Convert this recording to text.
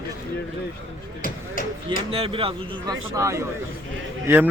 Yemler biraz ucuzlasa daha iyi olacak. Yemler.